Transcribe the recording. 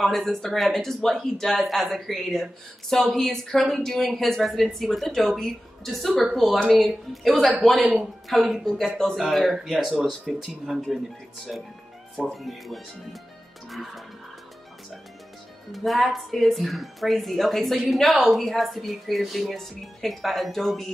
On his Instagram and just what he does as a creative. So he is currently doing his residency with Adobe, which is super cool. I mean, it was like one in how many people get those a year? Yeah, so it's 1,500 and they picked 7. 4 from the US and 3 from outside the US. That is crazy. Okay, so you know he has to be a creative genius to be picked by Adobe.